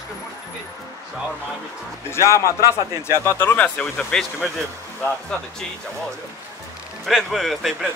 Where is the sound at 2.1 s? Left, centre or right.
Left.